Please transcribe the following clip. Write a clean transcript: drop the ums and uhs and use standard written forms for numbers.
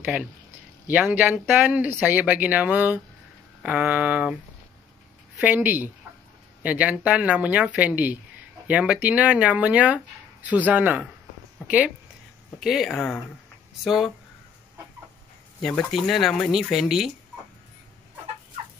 Kan. Yang jantan saya bagi nama Fendi. Yang jantan namanya Fendi. Yang betina namanya Suzana. Okey. Okey. So yang betina nama ni Fendi.